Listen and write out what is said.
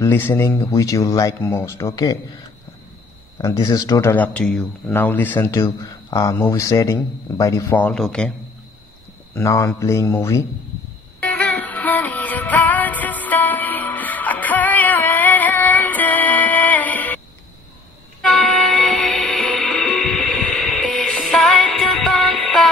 Listening which you like most, okay? And this is totally up to you. Now listen to movie setting by default, okay? Now I'm playing movie. Money's about to start. I caught you red-handed. Beside the bonfire.